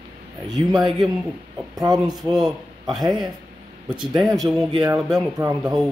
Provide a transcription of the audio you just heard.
You might give them problems for a half, but you damn sure won't get Alabama problems the whole